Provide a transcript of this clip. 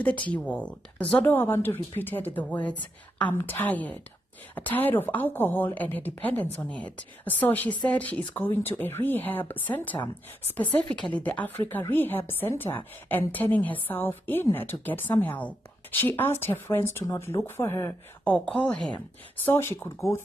The tea world. Zodwa Wabantu repeated the words, "I'm tired. Tired of alcohol and her dependence on it." So she said she is going to a rehab center, specifically the Africa Rehab Center, and turning herself in to get some help. She asked her friends to not look for her or call her so she could go.